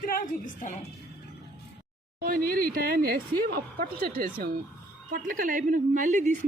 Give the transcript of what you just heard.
చూపిస్తాను. పోయి నీరు ఈ టైం వేసి పొట్ల చెట్టు వేసాము. పొట్లకాయలు అయిపోయిన మళ్ళీ తీసి.